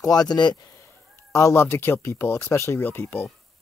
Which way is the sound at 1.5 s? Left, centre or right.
Left.